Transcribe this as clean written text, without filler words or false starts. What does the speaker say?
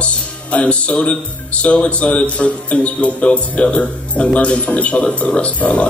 I am so excited for the things we'll build together and learning from each other for the rest of our lives.